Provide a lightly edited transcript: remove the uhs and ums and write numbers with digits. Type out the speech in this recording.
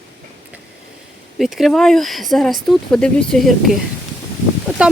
Відкриваю зараз тут, подивлюсь огірки. Отам.